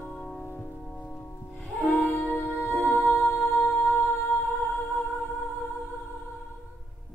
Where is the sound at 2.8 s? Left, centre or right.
Left.